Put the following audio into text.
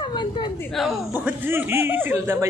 122. Ambot. Silda ba?